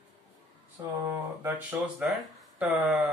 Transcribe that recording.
So that shows that.